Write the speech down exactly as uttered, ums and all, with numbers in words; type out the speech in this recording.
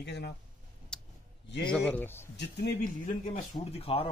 ठीक है जनाब। ये जबरदस्त। जितने भी लीलन के मैं सूट दिखा रहा हूँ।